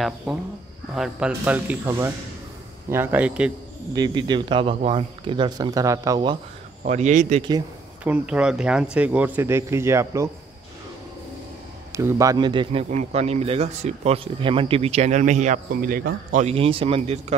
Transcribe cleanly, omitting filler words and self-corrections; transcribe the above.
आपको हर पल पल की खबर, यहाँ का एक एक देवी देवता भगवान के दर्शन कराता हुआ। और यही देखिए कुंड, थोड़ा ध्यान से गौर से देख लीजिए आप लोग, क्योंकि बाद में देखने को मौका नहीं मिलेगा, सिर्फ और सिर्फ हेमंत टीवी चैनल में ही आपको मिलेगा। और यहीं से मंदिर का।